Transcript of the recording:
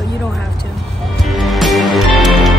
You don't have to.